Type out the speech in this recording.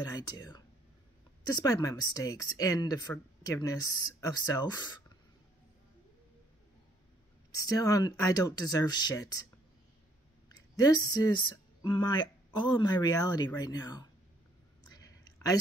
I do, despite my mistakes and the forgiveness of self. Still, I don't deserve shit. This is all of my reality right now. I